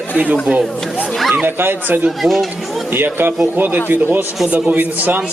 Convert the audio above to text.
І любов. І нехай ця любов, яка походить від Господа, бо Він сам.